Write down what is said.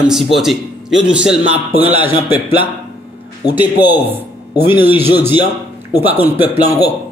Sipòte. Yo di w sèlman ap pran lajan pèp la, ou te pòv, ou vin rich jodi an, ou pa konn pèp la ankò.